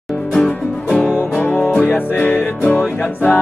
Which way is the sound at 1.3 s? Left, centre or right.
Left.